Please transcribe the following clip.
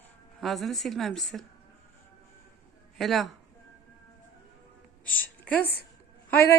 Ağzını silmemişsin. Hela. Şş, kız. Hayır.